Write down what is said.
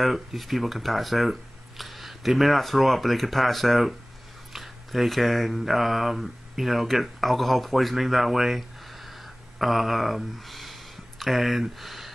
Out. These people can pass out. They may not throw up, but they could pass out. They can, get alcohol poisoning that way. And